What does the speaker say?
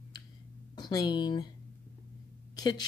Clean kitchen.